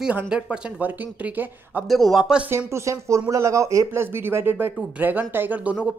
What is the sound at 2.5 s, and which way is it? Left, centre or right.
Speech, right.